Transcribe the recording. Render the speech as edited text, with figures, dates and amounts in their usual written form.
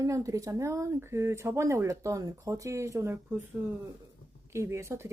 설명드리자면 그 저번에 올렸던 거지존을 부수기 위해서.